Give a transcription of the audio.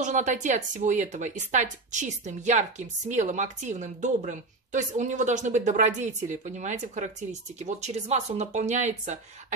Должен отойти от всего этого и стать чистым, ярким, смелым, активным, добрым. То есть у него должны быть добродетели, понимаете, в характеристике. Вот через вас он наполняется.